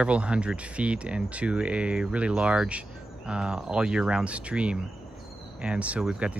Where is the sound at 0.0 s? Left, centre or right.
Centre.